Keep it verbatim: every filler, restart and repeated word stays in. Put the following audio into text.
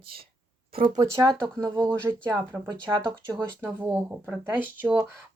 Про початок нового життя, про початок чогось нового, про те, що